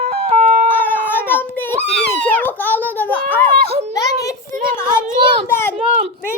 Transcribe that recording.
Aa, adam da etli. Çabuk al adamı. Aa, ben etsizim. Acıyım ben.